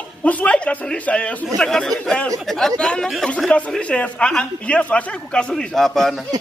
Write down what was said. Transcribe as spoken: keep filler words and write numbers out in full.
Usiwahi kasirisha Yesu. Utakasirisha Yesu. Hapana. Usikasirishe Yesu. Ah, ah, Yesu ashai kukasirisha. Hapana.